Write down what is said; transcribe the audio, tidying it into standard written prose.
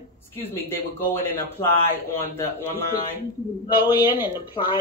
Excuse me, they would go in and apply on the online? You can go in and apply.